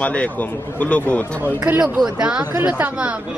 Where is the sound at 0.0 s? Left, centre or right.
Centre.